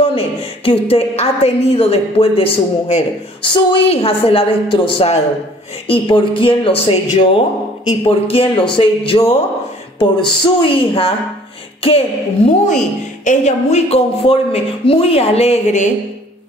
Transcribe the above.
Que usted ha tenido después de su mujer. Su hija se la ha destrozado. ¿Y por quién lo sé yo? ¿Y por quién lo sé yo? Por su hija, que ella muy conforme, muy alegre.